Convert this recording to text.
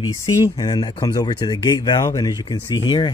And then that comes over to the gate valve, and as you can see here,